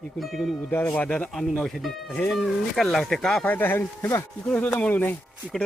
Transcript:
इकडून तिकडून उदार वादार आणून औषधी हे निकाल लागते. का फायदा आहे? हे बा, इकडं सुद्धा म्हणून आहे इकडं.